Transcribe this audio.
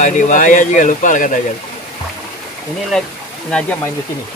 Di bahaya juga lupa lah katanya. Ini like sengaja main di sini.